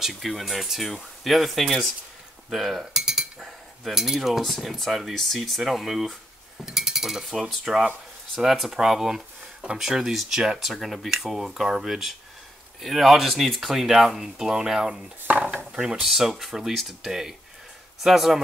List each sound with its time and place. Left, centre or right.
0.1 s speech: centre
2.5 s cutlery: centre
3.4 s speech: centre
6.6 s cutlery: centre
8.4 s speech: centre
10.7 s speech: centre
15.2 s dishes: right
15.5 s dishes: centre
16.3 s speech: centre